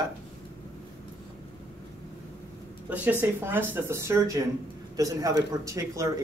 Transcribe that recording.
Let's just say, for instance, the surgeon doesn't have a particular